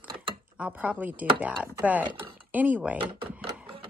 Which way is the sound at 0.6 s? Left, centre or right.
Right.